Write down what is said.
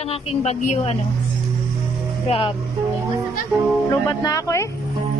Ang aking bagyo, ano, vlog. Lubat na ako eh.